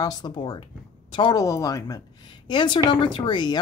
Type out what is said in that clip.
the board. Total alignment. Answer number 3.